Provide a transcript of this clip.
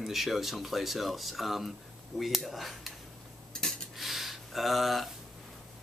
The show someplace else.